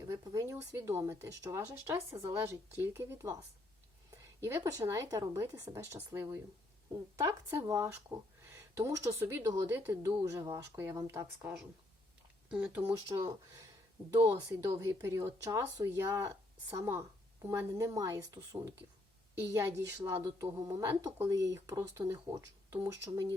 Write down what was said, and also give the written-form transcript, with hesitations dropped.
Ви повинні усвідомити, що ваше щастя залежить тільки від вас. І ви починаєте робити себе щасливою. Так, це важко, тому що собі догодити дуже важко, я вам так скажу. Тому що досить довгий період часу я сама, у мене немає стосунків. І я дійшла до того моменту, коли я їх просто не хочу, тому що мені